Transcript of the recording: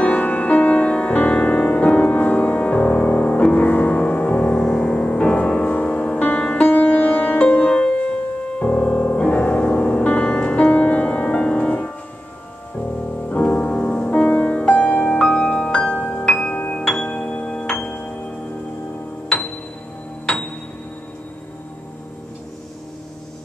(no speech)